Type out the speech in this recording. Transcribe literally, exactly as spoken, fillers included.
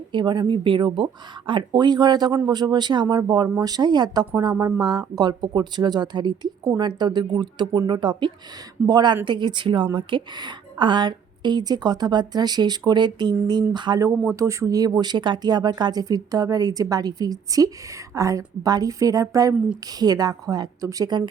এবার আমি বেরোবো। আর ওই ঘরে তখন বসে বসে আমার বরমশাই আর তখন আমার মা গল্প করছিল যথারীতি, কোনো একটা ওদের গুরুত্বপূর্ণ টপিক, বর আনতে গেছিলো আমাকে। আর এই যে কথাবার্তা শেষ করে তিন দিন ভালো মতো শুয়ে বসে কাটিয়ে আবার কাজে ফিরতে হবে। আর এই যে বাড়ি ফিরছি, আর বাড়ি ফেরার প্রায় মুখে দেখো একদম সেখানকার।